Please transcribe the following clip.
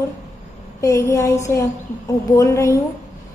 पेगियाई से बोल रही हूँ।